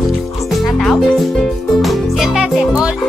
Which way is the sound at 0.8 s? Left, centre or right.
Centre.